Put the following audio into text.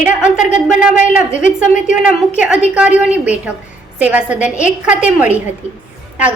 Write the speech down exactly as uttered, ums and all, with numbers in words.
અંતર્ગત બનાવાયેલા વિવિધ સમિતિઓના મુખ્ય અધિકારીઓની બેઠક સેવા સદન એક ખાતે મળી હતી. આ.